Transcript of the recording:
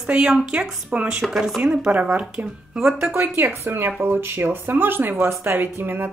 Достаем кекс с помощью корзины пароварки. Вот такой кекс у меня получился. Можно его оставить именно